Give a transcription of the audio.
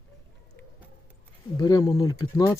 Беремо 0,15.